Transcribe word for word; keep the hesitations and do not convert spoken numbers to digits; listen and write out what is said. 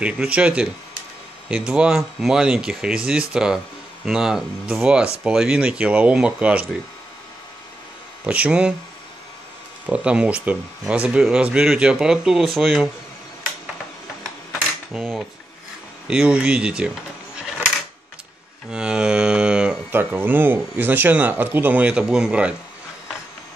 Переключатель и два маленьких резистора на два с половиной килоома каждый. Почему? Потому что разберете аппаратуру свою, вот, и увидите. Так, ну, изначально откуда мы это будем брать?